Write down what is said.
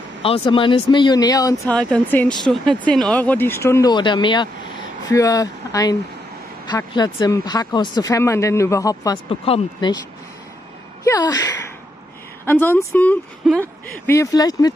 Außer man ist Millionär und zahlt dann 10 Euro die Stunde oder mehr für einen Parkplatz im Parkhaus, sofern man denn überhaupt was bekommt, nicht? Ja, ansonsten, ne, wie ihr vielleicht